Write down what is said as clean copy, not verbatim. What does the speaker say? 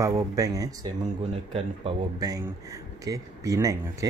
Power bank saya menggunakan power bank, okey, Penang, okey.